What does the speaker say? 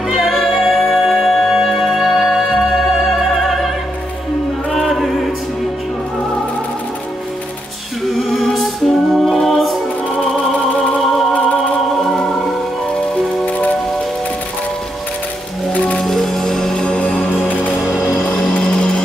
나를 지켜 주소서.